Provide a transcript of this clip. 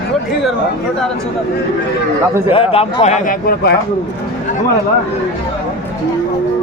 দাম কহে একবার কহে। তোমার।